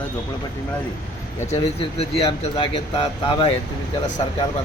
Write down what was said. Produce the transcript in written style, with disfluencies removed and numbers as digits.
झोपडपट्टी मिळाली. याच्या व्यतिरिक्त जी आमच्या जागेत ताबा आहे, तुम्ही त्याला सरकार.